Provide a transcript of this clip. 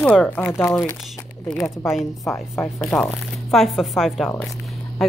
Or a dollar each that you have to buy in five for $1, 5 for $5. I